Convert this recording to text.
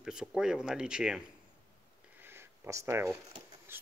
Сукоя в наличии. Поставил.